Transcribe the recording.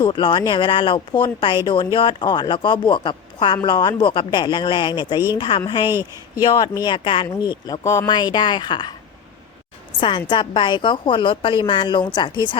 สูตรร้อนเนี่ยเวลาเราพ่นไปโดนยอดอ่อน แล้วก็บวกกับความร้อนบวกกับแดดแรงๆเนี่ยจะยิ่งทำให้ยอดมีอาการหงิกแล้วก็ไหม้ได้ค่ะ สารจับใบก็ควรลดปริมาณลงจากที่ใช้